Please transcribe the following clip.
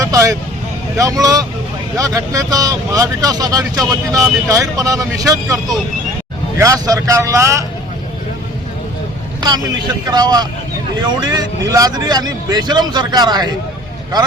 आहेत. त्यामुळं या घटनेचा महाविकास आघाडीच्या वतीनं आम्ही जाहीरपणानं निषेध करतो. या सरकारला आम्ही निषेध करावा, एवढी निलाजरी आणि बेशरम सरकार आहे. कारण